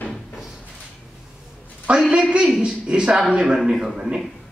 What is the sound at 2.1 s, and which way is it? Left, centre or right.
A woman's voice, centre.